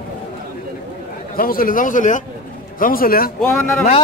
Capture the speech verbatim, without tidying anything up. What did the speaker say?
যাবো চলে, যাবো চলে, যাবো চলে। না।